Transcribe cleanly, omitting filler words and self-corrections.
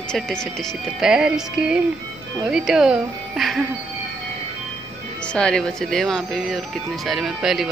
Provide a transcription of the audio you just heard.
छोटे छोटे से तो पैर इसके, वही तो सारे बच्चे थे वहाँ पे भी, और कितने सारे। मैं पहली बार।